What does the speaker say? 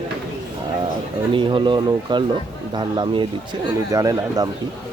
আর উনি হলো নৌকার লোক, ধান নামিয়ে দিচ্ছে, উনি জানে না দাম কি।